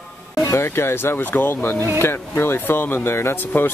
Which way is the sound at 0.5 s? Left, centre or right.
Left.